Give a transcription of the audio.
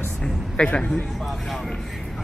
Thanks, man.